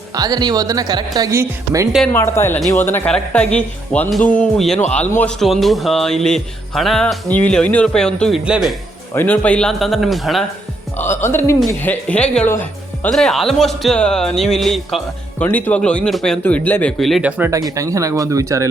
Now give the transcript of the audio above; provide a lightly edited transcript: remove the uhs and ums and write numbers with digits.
ಆದರೆ ನೀವು ಅದನ್ನು ಕರೆಕ್ಟಾಗಿ ಮೇಂಟೈನ್ ಮಾಡ್ತಾ ಇಲ್ಲ. ನೀವು ಅದನ್ನು ಕರೆಕ್ಟಾಗಿ ಒಂದು ಏನು ಆಲ್ಮೋಸ್ಟ್ ಒಂದು ಇಲ್ಲಿ ಹಣ ನೀವು ಇಲ್ಲಿ 500 ರೂಪಾಯಿ ಅಂತೂ ಇಡಲೇಬೇಕು. 500 ರೂಪಾಯಿ ಇಲ್ಲ ಅಂತಂದ್ರೆ ನಿಮ್ಗೆ ಹಣ ಅಂದರೆ ನಿಮ್ಗೆ ಹೇಗೆ ಹೇಳು ಅಂದರೆ ಆಲ್ಮೋಸ್ಟ್ ನೀವು ಇಲ್ಲಿ ಖಂಡಿತವಾಗ್ಲೂ 500 ರೂಪಾಯಿ ಅಂತೂ ಇಡಲೇಬೇಕು. ಇಲ್ಲಿ ಡೆಫಿನೆಟ್ ಆಗಿ ಟೆನ್ಷನ್ ಆಗುವ ಒಂದು ವಿಚಾರ ಇಲ್ಲ.